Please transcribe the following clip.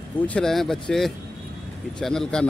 पूछ रहे हैं बच्चे कि चैनल का।